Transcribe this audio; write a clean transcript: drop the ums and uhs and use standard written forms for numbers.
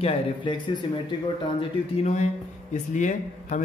क्या है, reflexive, symmetric और ट्रांजिटिव तीनों हैं, इसलिए हम।